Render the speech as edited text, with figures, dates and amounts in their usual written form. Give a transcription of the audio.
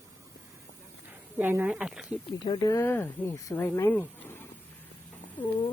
ยายน้อยอัดคลิปอีกแล้วเด้อ นี่สวยไหมนี่ โอ้